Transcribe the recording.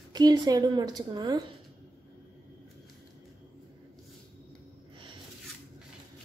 கீழ் சைடும் மடிச்சுக்கலாம்.